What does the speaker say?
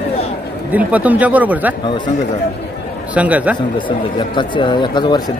दिलपा तुमच्या बरोबरचा? हो, संघ. संघाचा. संघ संघ एकाच एकाच वर्षात.